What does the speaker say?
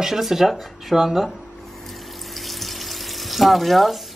Aşırı sıcak şu anda. Ne yapacağız?